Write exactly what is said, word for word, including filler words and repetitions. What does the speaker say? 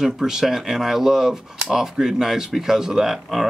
Percent, and I love off-grid knives because of that. All right.